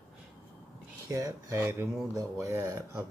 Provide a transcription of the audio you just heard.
Here I remove the wire of